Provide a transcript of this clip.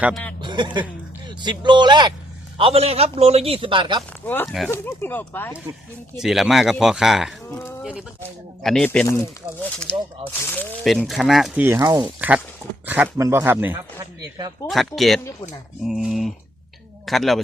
ครับ 10 โลแรก เอาไปเลยครับ โลละ20 บาทครับ บอกไป สีละมากับพ่อค้า อันนี้เป็นคณะที่เฮาคัดมันบ่ครับนี่ ครับคัดเกรดครับ คัดเกรด คัดแล้ว